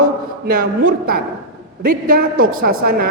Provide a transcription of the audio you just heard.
นะมุรตัดริดดาตกศาสนา